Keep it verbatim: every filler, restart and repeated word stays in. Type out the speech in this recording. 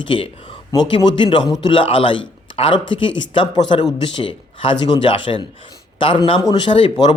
দিকে মকিমউদ্দিন রহমতুল্লাহ আলাই আরব থেকে ইসলাম প্রচারের উদ্দেশ্যে হাজীগঞ্জে আসেন। তার নাম অনুসারেই পরবর্তী।